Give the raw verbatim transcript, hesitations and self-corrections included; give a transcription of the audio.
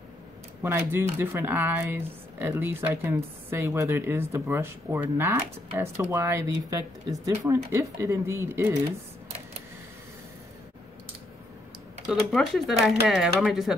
When I do different eyes, at least I can say whether it is the brush or not as to why the effect is different, if it indeed is. So the brushes that I have, I might just have